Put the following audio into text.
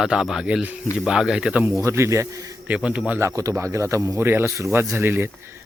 आता बागेल जी बाग आहे ती आता मोहरलेली आहे, ते पण तुम्हाला दाखवतो. बागेला आता मोहर यायला सुरुवात झालेली आहे.